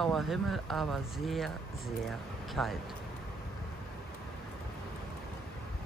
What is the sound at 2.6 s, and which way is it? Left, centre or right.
Speech, centre.